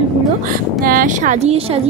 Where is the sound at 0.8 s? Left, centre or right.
Right.